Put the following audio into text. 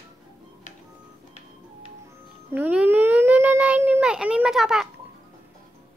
No, no, no, no, no, no, no, I need my top hat.